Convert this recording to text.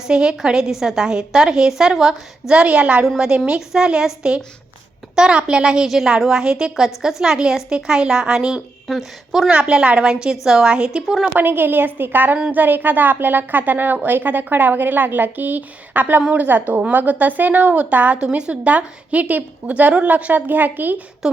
असे हे खडे दिसत आहेत. तर हे सर्व जर या लाडूंमध्ये मिक्स झाले असते तर आपल्याला हे जे लाडू आहे ते कचकच लागले असते खायला आणि पूर्ण आपल्या लाडवांची चव आहे ती पूर्णपणे गेली असती. कारण जर एखादा आपल्याला खाताना एखादा खडा वगैरे लागला की आपला मूड जातो. मग तसे न होता तुम्हीसुद्धा ही टीप जरूर लक्षात घ्या की.